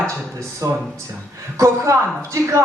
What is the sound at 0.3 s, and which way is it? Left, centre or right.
A man's voice, right.